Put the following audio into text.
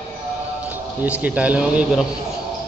ये इसकी टाइलें होंगी गर्म।